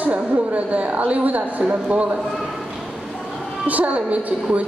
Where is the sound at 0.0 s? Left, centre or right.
Right.